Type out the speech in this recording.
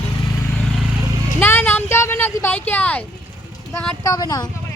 না নামতে হবে না, তুই বাইকে আয়, হাঁটতে হবে না।